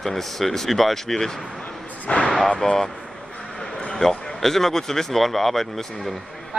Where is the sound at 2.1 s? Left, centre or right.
Left.